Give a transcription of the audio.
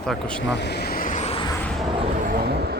Також на ходовому.